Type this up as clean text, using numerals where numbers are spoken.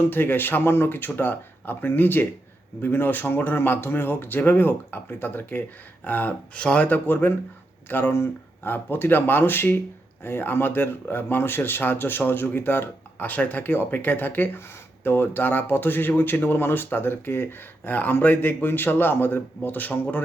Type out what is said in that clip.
থেকে সামান্য কিছুটা আপনি নিজে বিভিন্ন সংগঠনের মাধ্যমে হোক, যেভাবে হোক আপনি তাদেরকে সহায়তা করবেন। কারণ প্রতিটা মানুষই আমাদের মানুষের সাহায্য সহযোগিতার আশায় থাকে, অপেক্ষায় থাকে। তো যারা পথশিশু এবং ছিন্নমূল মানুষ তাদেরকে আমরাই দেখবো ইনশাল্লাহ, আমাদের মতো সংগঠন।